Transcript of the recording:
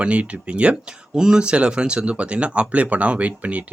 பண்ணிட்டு இருப்பீங்க. இன்னும் சில ஃப்ரெண்ட்ஸ் வந்து பார்த்தீங்கன்னா அப்ளை பண்ணாமல் வெயிட் பண்ணிட்டு.